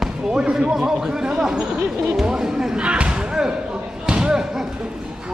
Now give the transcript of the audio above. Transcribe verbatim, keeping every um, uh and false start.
โอ้ยยังไม่ร่วงเข้าคืนนะป่ะโอ้ยเออเออ